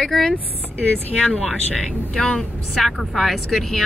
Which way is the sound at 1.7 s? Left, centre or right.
Centre.